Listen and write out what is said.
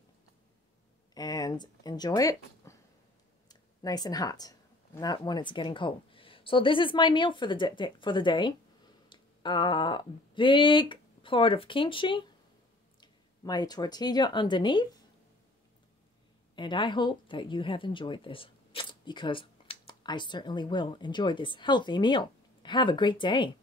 And enjoy it nice and hot, not when it's getting cold. So this is my meal for the day. Big part of kimchi, my tortilla underneath, and I hope that you have enjoyed this, because I certainly will enjoy this healthy meal. Have a great day.